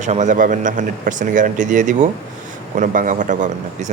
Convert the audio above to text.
মাজা পাবেন না, 100% গ্যারান্টি দিয়ে দিব, কোনো ভাঙা ফাটা পাবেন না। পিছন।